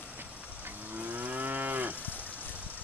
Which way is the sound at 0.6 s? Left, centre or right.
Right.